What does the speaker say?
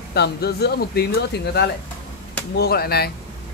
Tầm giữa giữa một tí nữa thì người ta lại mua cái loại này.